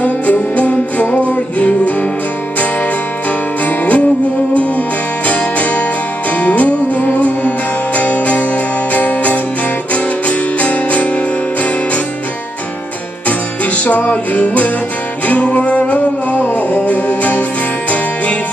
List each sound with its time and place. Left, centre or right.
0.0 s music: left
3.6 s music: left
5.2 s music: left
13.7 s music: left